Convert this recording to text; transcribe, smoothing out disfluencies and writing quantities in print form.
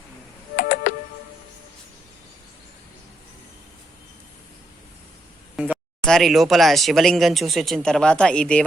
ఒకసారి లోపల శివలింగం చూసి వచ్చిన తర్వాత ఈ.